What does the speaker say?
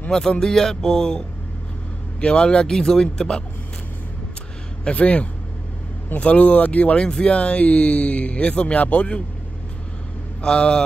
Una sandía, pues, que valga 15 o 20 pavos. En fin, un saludo de aquí de Valencia y eso, mi apoyo a